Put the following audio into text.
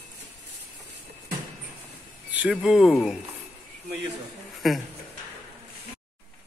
师傅。什么意思？